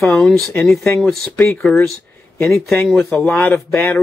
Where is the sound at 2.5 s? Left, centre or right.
Centre.